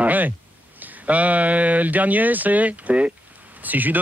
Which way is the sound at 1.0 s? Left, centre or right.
Right.